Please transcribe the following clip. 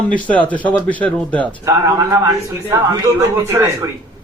নিশ্চয় আছে, সবার বিষয়ের মধ্যে আছে। স্যার, আমার নাম আনিসুল ইসলাম, আমি বিগত ইউএনবিতে কাজ করি।